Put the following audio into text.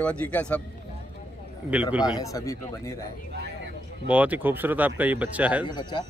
जी का सब बिल्कुल बिल्कुल सभी पे बनी रहे। बहुत ही खूबसूरत आपका ये बच्चा है। ये बच्चा।